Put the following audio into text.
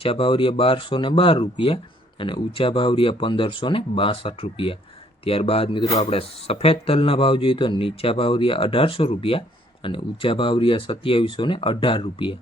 નીચા ભાવ રહ્યા 1212 રૂપિયા અને ઊંચા ભાવ રહ્યા 1562 રૂપિયા. ત્યારબાદ મિત્રો, આપણે સફેદ તલના ભાવ જોઈએ તો નીચા ભાવ રહ્યા 1800 રૂપિયા અને ઊંચા ભાવ રહ્યા 2718 રૂપિયા.